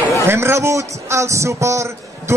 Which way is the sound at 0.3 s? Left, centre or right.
Right.